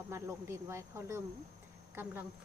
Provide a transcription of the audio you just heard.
มาลงดินไว้เขาเริ่มกำลัง